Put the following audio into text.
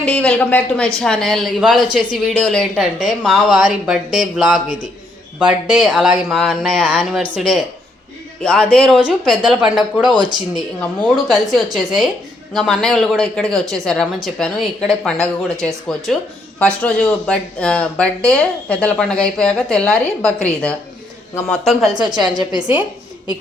అండి, welcome back to my channel. ఇవాళ వచ్చేసి వీడియోలో ఏంటంటే మా వారి బర్త్డే వ్లాగ్ ఇది. బర్త్డే అలాగే మా అన్నయ్య యానివర్సరీ, అదే రోజు పెద్దల పండగ కూడా వచ్చింది. ఇంకా మూడు కలిసి వచ్చేసాయి. ఇంకా మా అన్నయ్య వాళ్ళు కూడా ఇక్కడికే వచ్చేసారు, రమ్మని చెప్పాను. ఇక్కడే పండగ కూడా చేసుకోవచ్చు. ఫస్ట్ రోజు బర్త్డే, పెద్దల పండగ అయిపోయాక తెల్లారి బక్రీద్, ఇంకా మొత్తం కలిసి వచ్చాయని చెప్పేసి.